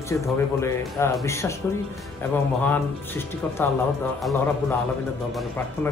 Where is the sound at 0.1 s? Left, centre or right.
Centre.